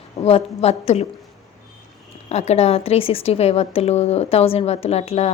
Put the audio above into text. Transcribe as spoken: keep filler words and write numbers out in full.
వత్తులు. అక్కడ three sixty five వత్తులు, థౌజండ్ వత్తులు అట్లా.